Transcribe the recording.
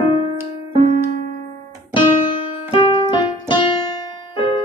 (no speech)